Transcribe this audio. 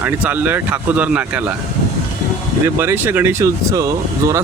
आणि चाललो आहे ठाकूरद्वार नाक्याला. इथे बरेचसे गणेश उत्सव जोरात.